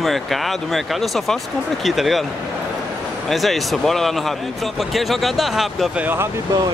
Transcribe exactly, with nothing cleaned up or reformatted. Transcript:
Mercado, mercado eu só faço compra aqui, tá ligado? Mas é isso, bora lá no Habib's. É, tropa, aqui é jogada rápida, velho. Ó o Habibão.